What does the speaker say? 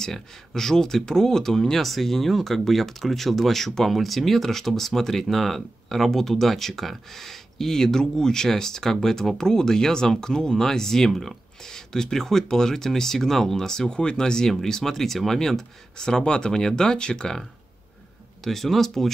Желтый провод у меня соединен, как бы я подключил два щупа мультиметра, чтобы смотреть на работу датчика. И другую часть как бы этого провода я замкнул на землю. То есть приходит положительный сигнал у нас и уходит на землю. И смотрите, в момент срабатывания датчика, то есть у нас получается